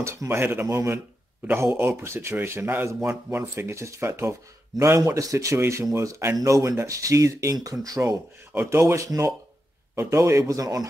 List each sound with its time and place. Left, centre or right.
0.0 s speech: right
8.6 s speech: right
10.5 s speech: right